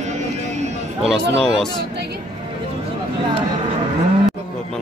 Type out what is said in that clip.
Bolasi novvos.